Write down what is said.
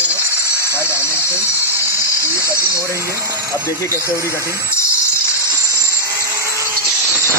Bye dimension. तो ये cutting हो रही है, अब देखिए कैसे हो रही कटिंग।